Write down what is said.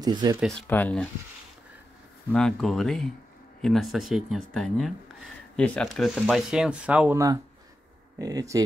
Из этой спальни на горы и на соседнее здание. Есть открытый бассейн, сауна. Эти.